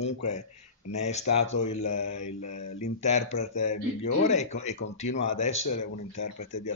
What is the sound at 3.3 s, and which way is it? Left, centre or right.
Speech, left.